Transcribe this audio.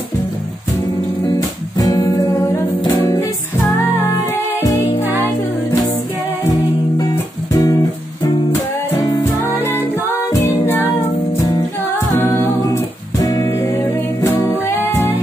Thought from this heartache I could escape, but I've fallen long enough to know there ain't no way.